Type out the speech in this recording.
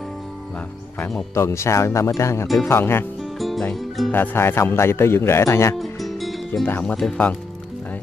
Và khoảng một tuần sau chúng ta mới tiến hành tưới phân ha. Đây, ta xay xong chúng ta chỉ tưới dưỡng rễ thôi nha, chứ chúng ta không có tưới phân. Đấy.